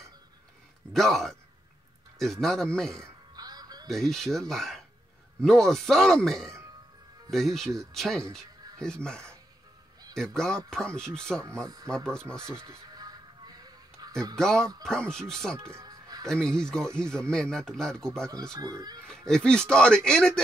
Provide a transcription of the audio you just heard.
God is not a man that he should lie, nor a son of man that he should change his mind. If God promised you something, my brothers, my sisters, if God promised you something, that means he's a man not to lie, to go back on his word. If he started anything